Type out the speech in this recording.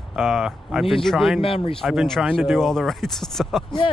I've been trying to do all the right stuff. Yeah.